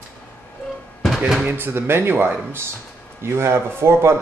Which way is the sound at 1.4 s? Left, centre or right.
Right.